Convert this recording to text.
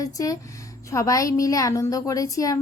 হয়েছে, সবাই মিলে আনন্দ করেছি।